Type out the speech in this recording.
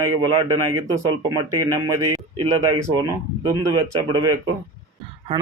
ಬಲಾಢ್ಯನಾಗಿದ್ದು ಸ್ವಲ್ಪ ಮಟ್ಟಿಗೆ ನೆಮ್ಮದಿ ಇಲ್ಲದಾಗಿಸುವನು. ದುಂದು ವೆಚ್ಚ ಬಿಡಬೇಕು. ಹಣ.